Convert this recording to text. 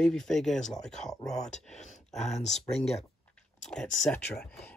Movie figures like Hot Rod and Springer, etc.